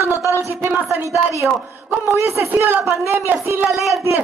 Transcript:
Dotar el sistema sanitario. ¿Cómo hubiese sido la pandemia sin la ley anti?